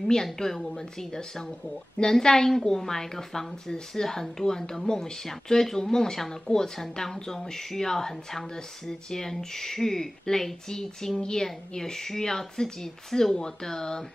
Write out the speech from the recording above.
面对我们自己的生活。能在英国买一个房子是很多人的梦想，追逐梦想的过程当中，需要很长的时间去累积经验，也需要自己自我的。